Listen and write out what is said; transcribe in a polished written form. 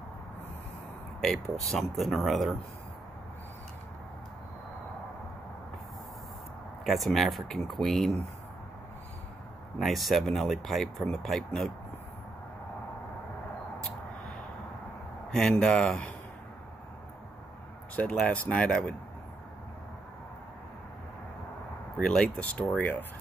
April something or other. Got some African Queen. Nice Savinelli pipe from the Pipe Nook. And said last night I would relate the story of